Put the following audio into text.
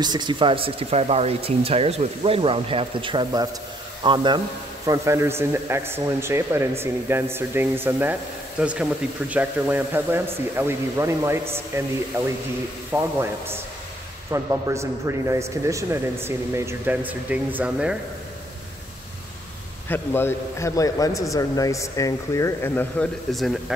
265 65 R18 tires with right around half the tread left on them. Front fender's in excellent shape. I didn't see any dents or dings on that. It does come with the projector lamp headlamps, the LED running lights, and the LED fog lamps. Front bumper's in pretty nice condition. I didn't see any major dents or dings on there. Headlight lenses are nice and clear, and the hood is in